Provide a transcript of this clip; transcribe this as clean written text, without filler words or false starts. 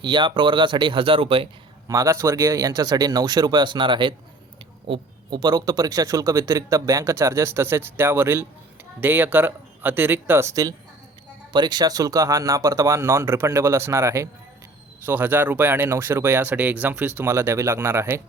या प्रवर्गासाठी 1000 रुपये, मागासवर्गीय यांच्यासाठी 900 रुपये असणार आहेत. उपरोक्त परीक्षा शुल्क व्यतिरिक्त बँक चार्जेस तसेच त्यावरील देय कर अतिरिक्त असतील. परीक्षा शुल्क हा ना परतावा, नॉन रिफंडेबल असणार आहे. सो 1000 रुपये आणि 900 रुपये यासाठी एक्झाम फीस तुम्हाला द्यावी लागणार आहे.